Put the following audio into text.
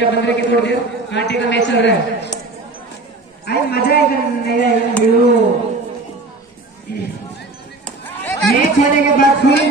बंद रखे थोड़ी देर, कांटे का मैच चल रहा है। अरे मजा आएगा नहीं आएगा वीडियो। मैच होने के बाद फुल।